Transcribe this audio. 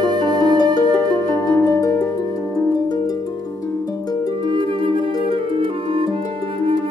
(no speech)